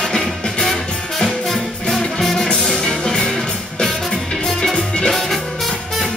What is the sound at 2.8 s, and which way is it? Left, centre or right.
Music, left.